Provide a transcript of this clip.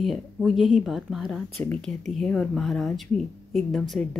है। वो यही बात महाराज से भी कहती है और महाराज भी एकदम से डर।